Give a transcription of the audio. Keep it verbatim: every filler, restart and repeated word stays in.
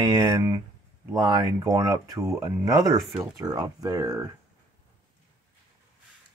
In line going up to another filter up there.